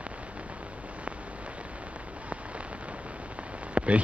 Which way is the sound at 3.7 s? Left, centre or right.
Right.